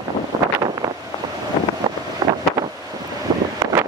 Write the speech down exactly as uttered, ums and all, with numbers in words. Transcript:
(no speech)